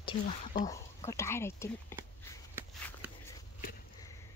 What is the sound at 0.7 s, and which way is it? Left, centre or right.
Speech, centre.